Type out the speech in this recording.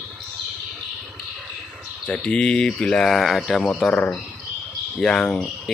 Jadi bila ada motor yang